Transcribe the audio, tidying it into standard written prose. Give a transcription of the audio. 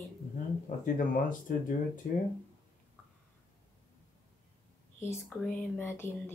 What did the monster do to? He screamed in.